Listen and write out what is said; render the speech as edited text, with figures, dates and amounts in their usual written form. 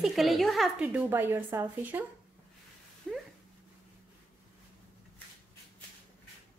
Basically, you have to do by yourself, Ishu.